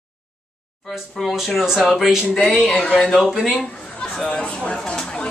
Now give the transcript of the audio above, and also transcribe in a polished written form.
First promotional celebration day and grand opening. So.